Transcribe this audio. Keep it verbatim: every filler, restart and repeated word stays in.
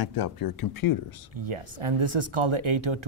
Connect up your computers. Yes, and this is called the eight oh two.